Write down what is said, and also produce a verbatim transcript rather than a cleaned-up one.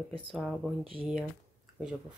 Oi, pessoal, bom dia. Hoje eu vou